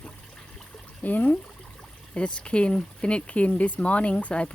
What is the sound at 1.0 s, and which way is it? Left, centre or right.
Speech, left.